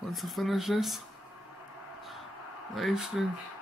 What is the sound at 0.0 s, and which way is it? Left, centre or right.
Speech, centre.